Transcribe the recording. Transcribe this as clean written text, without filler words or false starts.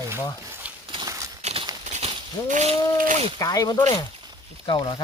บ่ โอ้ยไก่มันตัวเนี่ย 19แล้ว